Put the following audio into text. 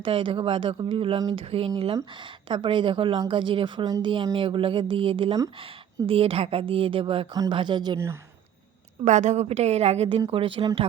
তাই দেখো বাঁধাকপিগুলো আমি ধুয়ে নিলাম। তারপরে এই দেখো লঙ্কা জিরে ফোড়ন দিয়ে আমি এগুলোকে দিয়ে দিলাম, দিয়ে ঢাকা দিয়ে দেবো এখন ভাজার জন্য। বাঁধাকপিটা এর আগের দিন করেছিলাম।